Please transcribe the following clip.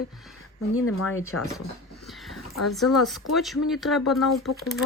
Мені немає часу. Взяла скотч, мені треба на упакування.